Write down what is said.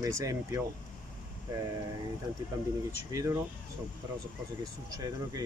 Esempio, tanti bambini che ci vedono, però sono cose che succedono, che